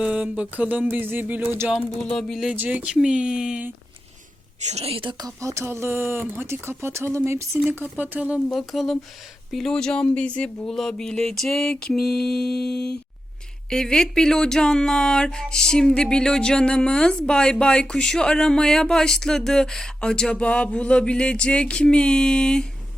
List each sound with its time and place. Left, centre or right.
0.0 s a sound: centre
0.5 s speech: right
0.9 s speech: right
2.0 s speech: centre
2.6 s speech: right
5.4 s a sound: right
7.3 s speech: right
7.7 s speech: right
8.5 s speech: centre
9.6 s speech: centre
10.7 s speech: centre
11.7 s speech: left
11.9 s speech: centre